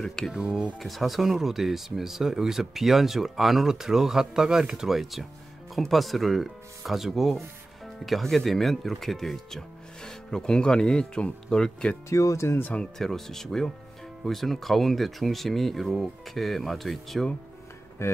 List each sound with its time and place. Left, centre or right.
0.0 s speech: centre
0.3 s speech: centre
0.7 s speech: centre
12.1 s speech: left
13.0 s speech: centre
18.0 s speech: left